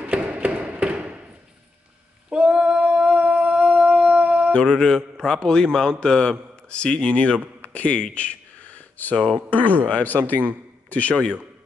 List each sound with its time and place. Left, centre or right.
0.0 s a sound: right
2.2 s singing: right
4.6 s a man's voice: centre
7.6 s a sound: left
9.1 s speech: centre
9.8 s a man's voice: left